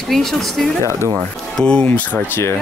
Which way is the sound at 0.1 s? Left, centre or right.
Centre.